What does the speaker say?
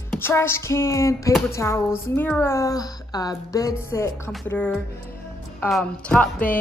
Trash can, paper towels, mirror, bed set, comforter, top.